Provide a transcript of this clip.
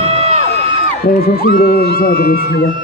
네, 정식으로 인사드리겠습니다.